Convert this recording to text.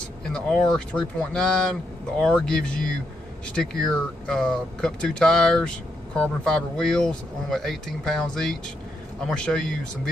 And the R is 3.9. The R gives you stickier Cup 2 tires, carbon fiber wheels, only weigh 18 pounds each. I'm gonna show you some